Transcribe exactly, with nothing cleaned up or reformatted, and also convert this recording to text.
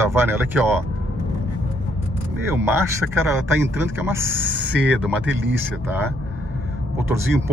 Gravar, né? Olha aqui, ó. Meu, marcha, cara, ela tá entrando que é uma seda, uma delícia, tá? Motorzinho.